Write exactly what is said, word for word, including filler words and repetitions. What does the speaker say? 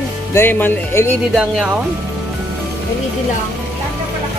Dahil man L E D dang yaon. L E D lang.